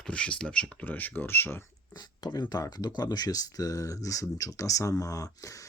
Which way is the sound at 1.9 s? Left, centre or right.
Left.